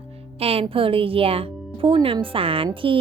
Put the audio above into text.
แอนเพอรีเยผู้นำศาลที่